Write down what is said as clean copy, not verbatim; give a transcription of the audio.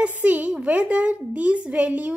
See whether these values